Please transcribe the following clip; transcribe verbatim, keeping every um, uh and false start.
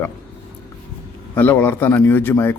നല്ല വളർത്താൻ അനുയോജ്യമായ.